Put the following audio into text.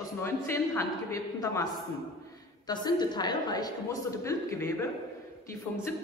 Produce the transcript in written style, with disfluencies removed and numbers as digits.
Aus 19 handgewebten Damasken. Das sind detailreich gemusterte Bildgewebe, die vom